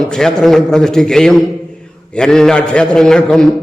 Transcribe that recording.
ക്ഷേത്രങ്ങൾ പ്രതിഷ്ഠിക്കുകയും എല്ലാ ക്ഷേത്രങ്ങൾക്കും.